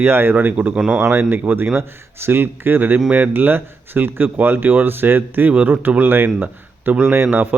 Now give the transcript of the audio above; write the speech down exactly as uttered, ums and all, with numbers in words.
ஆயிரம் ரூபா நீங்கள் கொடுக்கணும். ஆனால் இன்றைக்கி பார்த்தீங்கன்னா சில்க்கு ரெடிமேடில் சில்க்கு குவாலிட்டியோடு சேர்த்து வெறும் ட்ரிபிள் நைன் தான். Triple nine offer.